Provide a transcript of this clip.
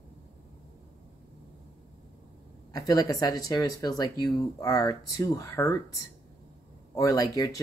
I feel like a Sagittarius feels like you are too hurt, or like you're